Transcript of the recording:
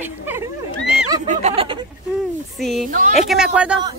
Sí, es que me acuerdo.